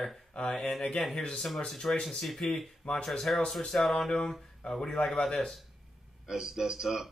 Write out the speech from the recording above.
And again, here's a similar situation. CP, Montrezl Harrell switched out onto him. What do you like about this? That's tough.